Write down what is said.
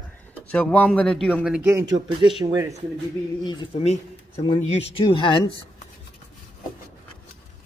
So what I'm going to do, I'm going to get into a position where it's going to be really easy for me. So I'm going to use two hands.